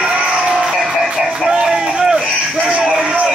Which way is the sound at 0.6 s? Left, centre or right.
Right.